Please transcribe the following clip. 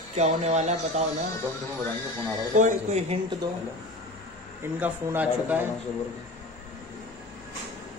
क्या होने वाला है बताओ ना। तो हम तुम्हें बताएंगे, फोन आ रहा है। कोई हिंट दो। इनका फोन आ चुका है।